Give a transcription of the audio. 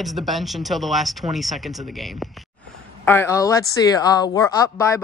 The bench until the last 20 seconds of the game. All right, let's see. We're up by